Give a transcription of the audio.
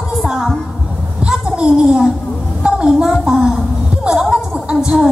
ที่สาม ถ้าจะมีเมีย ต้องมีหน้าตาที่เหมือนองค์ราชบุตรอัญเชิญ